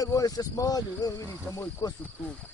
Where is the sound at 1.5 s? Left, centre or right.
Left.